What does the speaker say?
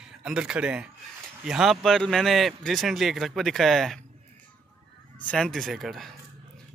अंदर खड़े हैं। यहाँ पर मैंने रिसेंटली एक रकबा दिखाया है 37 एकड़।